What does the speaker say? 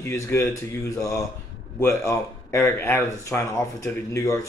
It's good to use what Eric Adams is trying to offer to the New York.